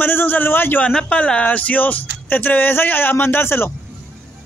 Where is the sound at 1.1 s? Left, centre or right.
Left.